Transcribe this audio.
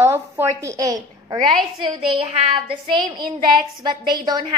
Of 48. Alright, so they have the same index, but they don't